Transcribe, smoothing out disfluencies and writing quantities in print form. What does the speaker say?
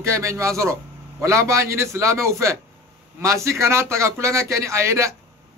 Kɛ bɛ ɲɔgɔn sɔrɔ. Wala an b'a ɲini silamɛw fɛ, maa si kana ta ka kulonkɛ kɛ ni a ye dɛ.